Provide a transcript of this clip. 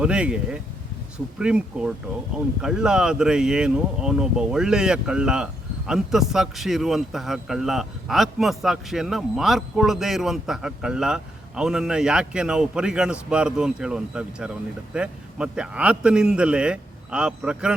ಕೊನೆಗೆ supreme court ಅವನು ಕಳ್ಳ ಆದರೆ ಏನು, ಅವನೊಬ್ಬ ಒಳ್ಳೆಯ ಕಳ್ಳ, ಅಂತಃಸಾಕ್ಷಿ ಇರುವಂತಹ ಕಳ್ಳ, ಆತ್ಮಸಾಕ್ಷಿಯನ್ನು ಮಾರ್ಕೊಳ್ಳದೇ ಇರುವಂತಹ ಕಳ್ಳ, ಅವನನ್ನು ಯಾಕೆ ನಾವು ಪರಿಗಣಿಸಬಾರ್ದು ಅಂತ ಹೇಳುವಂಥ ವಿಚಾರವನ್ನು ಇಡುತ್ತೆ. ಮತ್ತು ಆತನಿಂದಲೇ ಆ ಪ್ರಕರಣ.